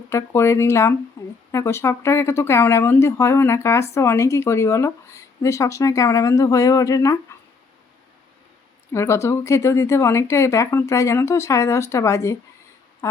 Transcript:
করে নিলাম। দেখো সবটাকে তো ক্যামেরাবন্দি হয়ও না, কাজ তো অনেকই করি বলো, কিন্তু সবসময় ক্যামেরাবন্দি হয়ে ওঠে না। এবার কত খেতেও দিতে হবে অনেকটা। এখন প্রায় জানো তো 10:30 বাজে।